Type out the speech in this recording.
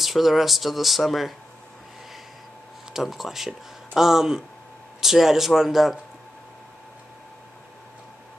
For the rest of the summer? Dumb question. So yeah, I just wanted to.